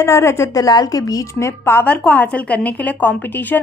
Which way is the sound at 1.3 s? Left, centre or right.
Left.